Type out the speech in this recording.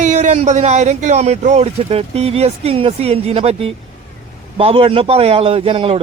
ഈ ഒരു 80,000 കിലോമീറ്റർ ഓടിച്ചിട്ട് TVS king CNGനെ പറ്റി ബാബുവേട്ടന് പറയാനുള്ളത് ജനങ്ങളോട്?